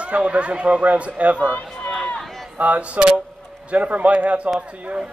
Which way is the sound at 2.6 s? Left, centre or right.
Right.